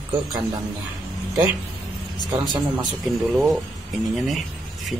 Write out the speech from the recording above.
ke kandangnya. Oke, sekarang saya mau masukin dulu ininya nih.